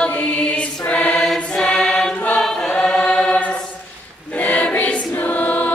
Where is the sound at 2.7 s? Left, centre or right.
Left.